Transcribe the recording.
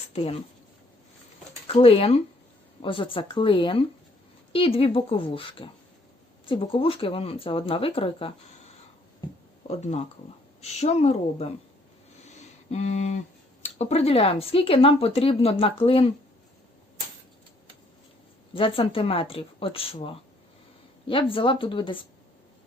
Частин. Клин, ось оце клин, і дві боковушки. Ці боковушки, це одна викройка, однакова. Що ми робимо? Определяємо, скільки нам потрібно на клин взяти сантиметрів від шва. Я б взяла б тут би десь.